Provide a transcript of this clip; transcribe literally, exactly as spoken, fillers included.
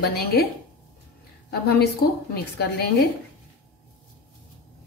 बनेंगे। अब हम इसको मिक्स कर लेंगे।